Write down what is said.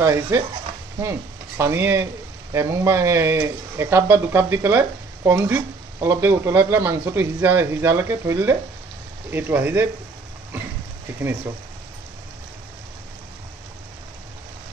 আহিছে। পানীয়ে এমুখ বা একাপ বা দুকাপ দি পেলাই কম জুইত অলপ দেৰি উতলাই পেলাই মাংসটো সিজালৈকে থৈ দিলে এইটো আহি যায়। সেইখিনি চাওক।